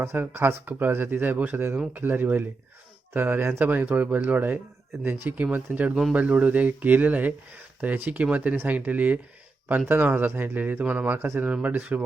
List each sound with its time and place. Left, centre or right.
0.0 s a man's voice: right; by 12.0 s centre